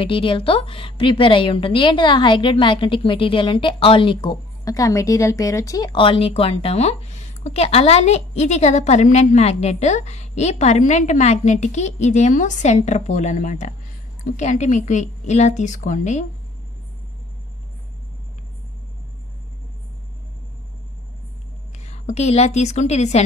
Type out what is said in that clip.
మెటీరియల్తో prepare అయ్యి ఉంటుంది. ఏంటిది ఆ high grade magnetic material అంటే ఆల్నికో. ఓకే, ఆ మెటీరియల్ పేరు వచ్చి ఆల్నికో అంటాము. ఓకే, అలానే ఇది కదా పర్మనెంట్ మ్యాగ్నెట్. ఈ పర్మనెంట్ మ్యాగ్నెట్కి ఇదేమో సెంటర్ పోల్ అనమాట. ఓకే, అంటే మీకు ఇలా తీసుకోండి. ఓకే, ఇలా తీసుకుంటే ఇది